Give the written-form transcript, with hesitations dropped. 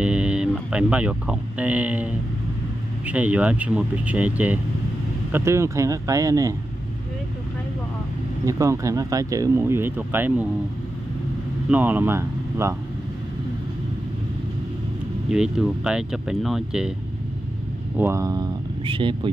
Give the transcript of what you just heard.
Mà phải bao giờ không tê sẽ vừa chỉ một bị chế chế có tương khen cái này như con khen cái chữ mù vừa tụ cái mù no là mà là vừa tụ cái cho bên no chế và sẽ.